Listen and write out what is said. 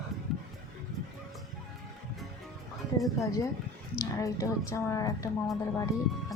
ঘরের কাজে। আর এইটা হচ্ছে আমার একটা মামাদের বাড়ি।